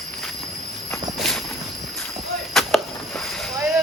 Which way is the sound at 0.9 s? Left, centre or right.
Centre.